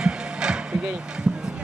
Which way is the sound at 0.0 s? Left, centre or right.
Centre.